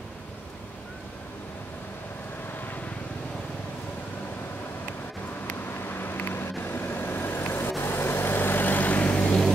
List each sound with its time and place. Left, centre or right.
5.5 s vehicle: left